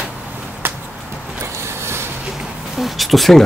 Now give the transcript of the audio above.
ちょっと線が。